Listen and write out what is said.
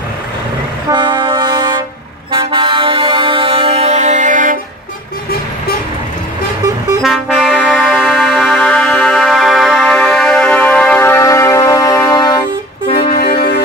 (no speech)